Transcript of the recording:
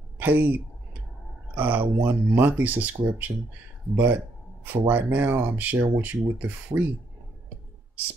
paid one monthly subscription. But for right now, I'm sharing with you with the free.